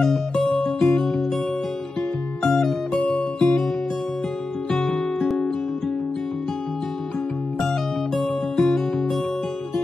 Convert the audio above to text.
(no speech)